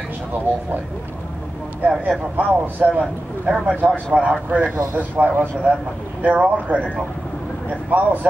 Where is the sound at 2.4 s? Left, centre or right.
Right.